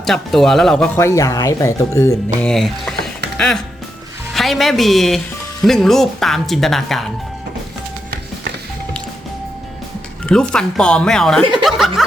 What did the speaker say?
จับตัวแล้วเราก็ค่อยย้ายไปตรงอื่นนี่ อ่ะ ให้แม่บีหนึ่งรูปตามจินตนาการ รูปฟันปลอมไม่เอานะฟัน